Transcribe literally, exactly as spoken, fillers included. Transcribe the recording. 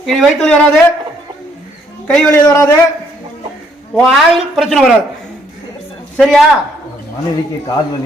இனி வயிற்று வலி வராது, கை வலி எதுவும் வராது, உன் ஆயில் பிரச்சனை வராது. சரியா? மனைவிக்கு கால் வலி.